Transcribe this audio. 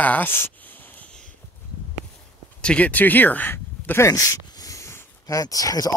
Path to get to here, the fence. That is